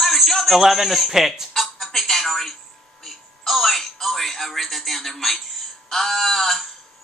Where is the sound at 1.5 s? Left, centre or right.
Centre.